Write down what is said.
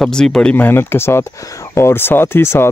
सब्ज़ी बड़ी मेहनत के साथ, और साथ ही साथ।